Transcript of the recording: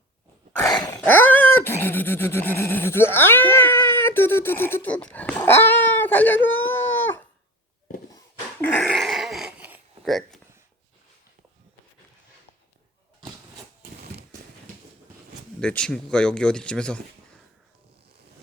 아, 두두두두두두두두두. 아, 두두두두두두. 아, 살려줘. 꽥. 내 친구가 여기 어디쯤에서.